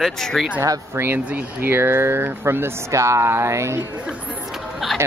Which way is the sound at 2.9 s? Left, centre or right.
Right.